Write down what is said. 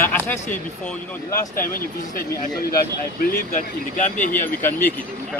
As I said before, you know, the last time when you visited me, I told you that I believe that in the Gambia here we can make it.